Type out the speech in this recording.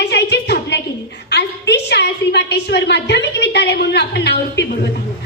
शाळेची स्थापना केली. आज तीच शाळा श्री वाटेश्वर माध्यमिक विद्यालय म्हणून आपण नावरूपी बघत आहोत.